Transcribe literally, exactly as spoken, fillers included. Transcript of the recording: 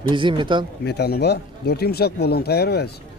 Benzin, metan? Metani bor. To'rt yumshoq balon tayyor emas.